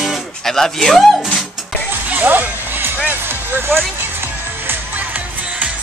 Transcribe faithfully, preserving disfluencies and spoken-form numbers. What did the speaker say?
I love you. Oh, recording?